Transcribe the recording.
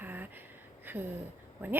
คือวันนี้